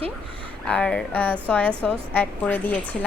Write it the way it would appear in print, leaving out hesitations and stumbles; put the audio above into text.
আর soya sauce add করে দিয়েছিলাম।